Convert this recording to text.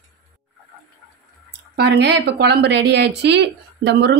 பாருங்கள், இப்போ குழம்பு ரெடி ஆயிடுச்சு. இந்த முருங்கை.